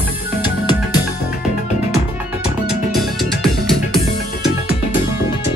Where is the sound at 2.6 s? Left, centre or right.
Centre.